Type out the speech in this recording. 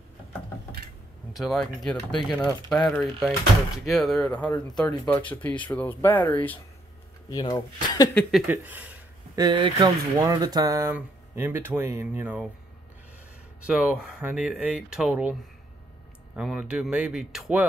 Until I can get a big enough battery bank put together at 130 bucks a piece for those batteries, you know, it comes one at a time in between, you know. So I need 8 total. I'm going to do maybe 12.